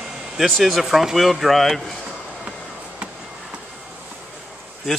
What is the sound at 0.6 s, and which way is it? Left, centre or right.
Speech, centre.